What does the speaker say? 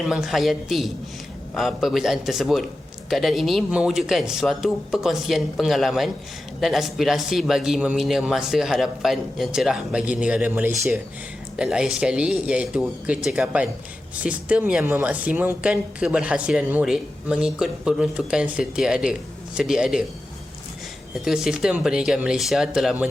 Menghayati perbezaan tersebut. Keadaan ini mewujudkan suatu perkongsian pengalaman dan aspirasi bagi membina masa hadapan yang cerah bagi negara Malaysia. Dan akhir sekali iaitu kecekapan. Sistem yang memaksimumkan keberhasilan murid mengikut peruntukan sedia ada. Iaitu sistem pendidikan Malaysia telah.